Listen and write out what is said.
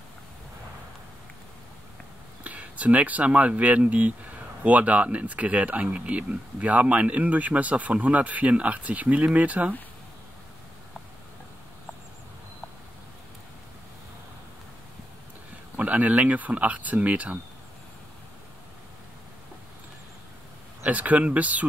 Zunächst einmal werden die Rohrdaten ins Gerät eingegeben. Wir haben einen Innendurchmesser von 184 mm. Und eine Länge von 18 Metern. Es können bis zu